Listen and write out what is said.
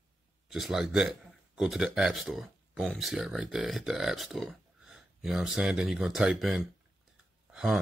Just like that. Go to the App Store. Boom, you see that right there. Hit the App Store. You know what I'm saying? Then you're going to type in